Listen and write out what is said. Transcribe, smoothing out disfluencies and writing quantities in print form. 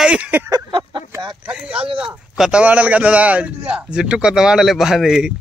కొత్త మోడల్ కదా జుట్టు, కొత్త మోడలే బాగుంది.